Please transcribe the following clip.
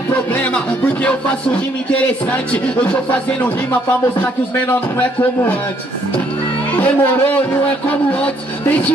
Problema, porque eu faço rima interessante. Eu tô fazendo rima pra mostrar que os menores não é como antes. Demorou, não é como antes. Desde